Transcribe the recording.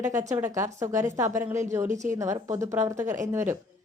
കച്ചവടക്കാർ, സ്വകാര്യ സ്ഥാപനങ്ങളിൽ ജോലി ചെയ്യുന്നവർ, പൊതുപ്രവർത്തകർ എന്നിവരും.